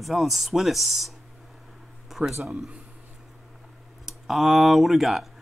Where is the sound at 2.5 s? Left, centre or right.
Centre.